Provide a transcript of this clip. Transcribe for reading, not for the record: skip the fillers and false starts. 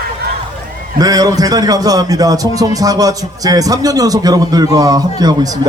네, 여러분 대단히 감사합니다. 청송사과축제 3년 연속 여러분들과 함께하고 있습니다.